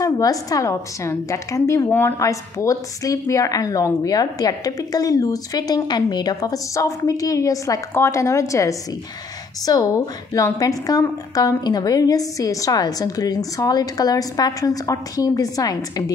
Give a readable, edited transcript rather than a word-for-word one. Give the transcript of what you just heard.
Are versatile option that can be worn as both sleepwear and longwear. They are typically loose fitting and made up of a soft materials like cotton or a jersey. So, long pants come in a various styles, including solid colors, patterns, or themed designs, and